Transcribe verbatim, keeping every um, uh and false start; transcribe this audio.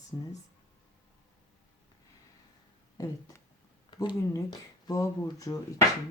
Evet, bugünlük Boğa burcu için.